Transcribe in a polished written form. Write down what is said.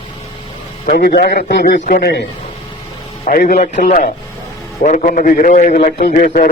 తగు జాగ్రత్తలు తీసుకొని 5 లక్షల వరకు ఉన్నది 25 లక్షలు చేశారు.